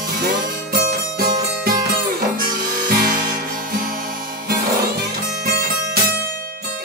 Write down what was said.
(no speech)